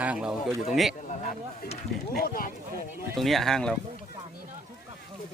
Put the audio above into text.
ห้างเราก็อยู่ตรงนี้ นี่ อยู่ตรงนี้ห้างเรา